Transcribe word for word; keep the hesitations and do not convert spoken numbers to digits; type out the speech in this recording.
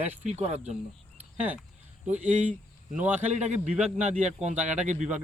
Gas feel করার জন্য। হ্যাঁ, তো এই নোয়াখালীটাকে বিভাগ না দিয়ে কোন জায়গাটাকে বিভাগ?